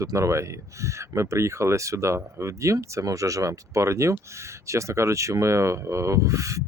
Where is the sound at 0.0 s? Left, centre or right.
Right.